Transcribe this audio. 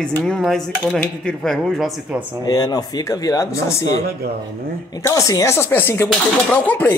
Mas quando a gente tira o ferrugem, olha a situação. É, não fica virado no saci. Tá legal, né? Então assim, essas pecinhas que eu aguentei comprar, eu comprei.